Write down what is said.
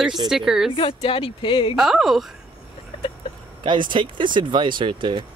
They're stickers. We got Daddy Pig. Oh! Guys, take this advice right there.